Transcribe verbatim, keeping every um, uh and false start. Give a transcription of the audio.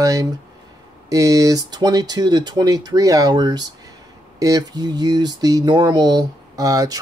Is twenty-two to twenty-three hours if you use the normal uh,